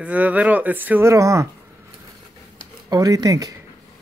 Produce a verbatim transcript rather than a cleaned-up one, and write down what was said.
It's a little, it's too little, huh? What do you think?